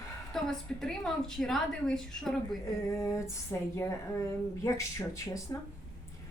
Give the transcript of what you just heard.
Хто вас підтримав чи радили, що робити? Це є, якщо чесно,